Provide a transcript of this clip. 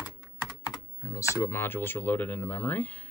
And we'll see what modules are loaded into memory.